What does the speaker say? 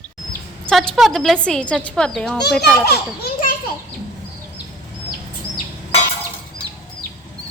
చచ్చిపోద్ది బ్లెస్సీ, చచ్చిపోద్ది. పెట్టాల పెట్టు. దీంట్లో వేసేయ్.